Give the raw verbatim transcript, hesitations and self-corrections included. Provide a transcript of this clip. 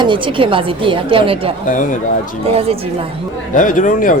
မြင်ချစ်ခင်ပါစေပြည့်ရတယောက်နဲ့တယောက် တန်ရုံးစင်တအားကြီး တရားစစ်ကြီးမှာ ဒါပေမဲ့ကျွန်တော်တို့နှစ်ယောက်။